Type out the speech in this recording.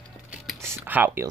Hot Wheels.